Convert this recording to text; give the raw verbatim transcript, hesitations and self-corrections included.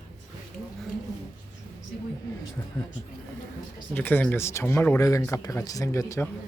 이렇게 생겼어. 정말 오래된 카페 같이 생겼죠.